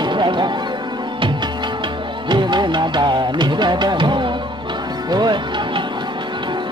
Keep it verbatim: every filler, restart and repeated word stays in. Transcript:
रे ना दा नि रे दा। ओए।